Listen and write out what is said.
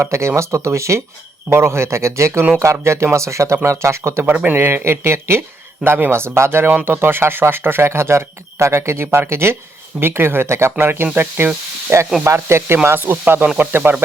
থাকে এই মাছ তত বেশি বড় হয়ে থাকে। যে কোনো কার্প জাতীয় মাছের সাথে আপনারা চাষ করতে পারবেন। এটি একটি দামি মাছ, বাজারে অন্তত 700, 800, 1000 টাকা কেজি পার কেজি বিক্রি হয়ে থাকে। আপনারা কিন্তু বাড়তি একটি মাছ উৎপাদন করতে পারবেন।